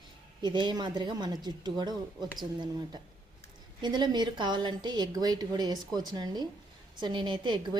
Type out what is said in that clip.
ఇదే మాదిరిగా మన జుట్టు కూడా వచ్చిందనమాట. ఇందులో మీరు కావాలంటే ఎగ్ వైట్ కూడా వేసుకోవచ్చునండి. సో నేనైతే ఎగ్